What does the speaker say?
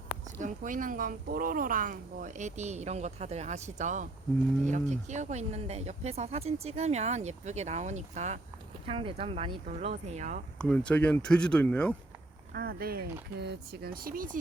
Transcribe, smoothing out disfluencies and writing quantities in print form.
지금 보이는 건 뽀로로랑 뭐 에디 이런 거 다들 아시죠? 이렇게 키우고 있는데 옆에서 사진 찍으면 예쁘게 나오니까 백향대전 많이 놀러 오세요. 그러면 저기엔 돼지도 있네요. 아, 네. 그 지금 12지.